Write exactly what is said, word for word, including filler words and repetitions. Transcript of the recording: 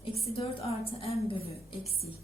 Eksi dört artı m bölü eksi.